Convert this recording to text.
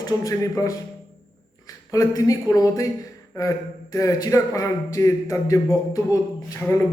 অষ্টম শ্রেণী পাস। ফলে তিনি কোনো মতেই চিরাগ পাসওয়ান যে তার যে বক্তব্য ঝাড়ালো।